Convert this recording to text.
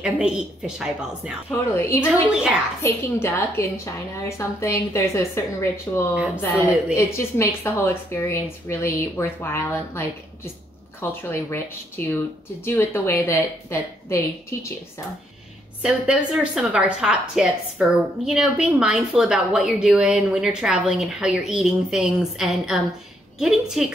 And they eat fish eyeballs now. Totally. Even like Totally ask. Peking duck in China or something, there's a certain ritual. Absolutely. That it just makes the whole experience really worthwhile and like just culturally rich to do it the way that they teach you. So those are some of our top tips for, you know, being mindful about what you're doing when you're traveling and how you're eating things, and getting to